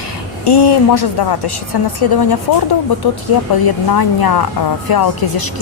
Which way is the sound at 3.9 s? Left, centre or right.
Left.